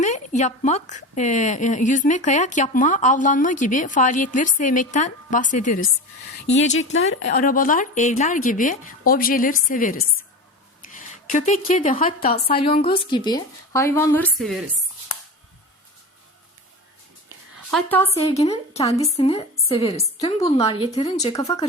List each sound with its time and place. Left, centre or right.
0.0 s a woman's voice: left
6.3 s speech: left
7.2 s a woman's voice: left
10.9 s a sound: left
11.8 s a woman's voice: left
12.5 s a woman's voice: centre
17.7 s a woman's voice: centre
18.1 s a woman's voice: left